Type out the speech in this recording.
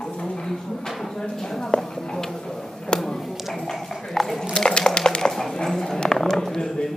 Dört verdim.